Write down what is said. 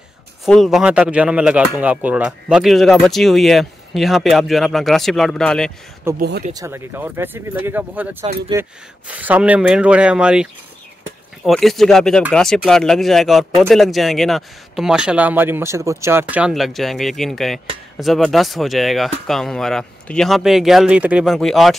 Full वहाँ तक जो है ना मैं लगा दूँगा आपको रोड़ा। बाकी जो जगह बची हुई है यहाँ पे आप जो है ना अपना ग्रासी प्लाट बना लें तो बहुत ही अच्छा लगेगा। और वैसे भी लगेगा बहुत अच्छा क्योंकि सामने मेन रोड है हमारी, और इस जगह पे जब ग्रासी प्लाट लग जाएगा और पौधे लग जाएंगे ना तो माशाल्लाह हमारी मस्जिद को चार चांद लग जाएंगे, यकीन करें ज़बरदस्त हो जाएगा काम हमारा। तो यहाँ पे गैलरी तकरीबन कोई 8